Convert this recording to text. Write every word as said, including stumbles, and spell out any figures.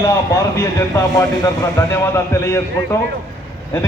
Bharatiya Janata party తరఫున ధన్యవాదాలు తెలియజేసుకుంటూ.